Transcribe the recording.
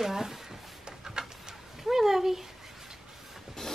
Come here, Lovey.